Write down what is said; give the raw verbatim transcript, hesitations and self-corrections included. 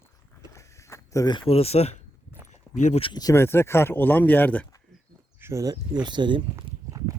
Tabii burası bir buçuk iki metre kar olan bir yerde. Şöyle göstereyim.